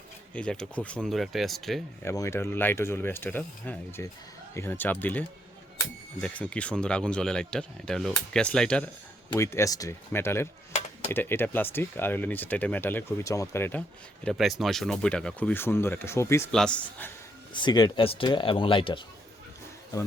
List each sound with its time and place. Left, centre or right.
0.3 s speech: centre
2.0 s speech: centre
6.2 s speech: centre
10.7 s a sound: left
11.1 s speech: centre
17.5 s speech: centre